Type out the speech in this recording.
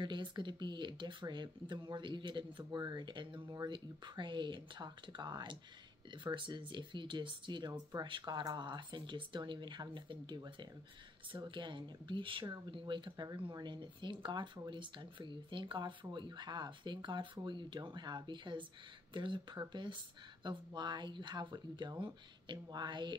Your day is going to be different the more that you get into the Word and the more that you pray and talk to God, versus if you just, brush God off and just don't even have nothing to do with him. So again, be sure when you wake up every morning, thank God for what he's done for you. Thank God for what you have. Thank God for what you don't have, because there's a purpose of why you have what you don't and why.